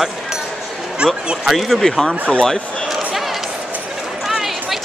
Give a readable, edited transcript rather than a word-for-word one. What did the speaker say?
Are you going to be harmed for life? Yes. Bye. My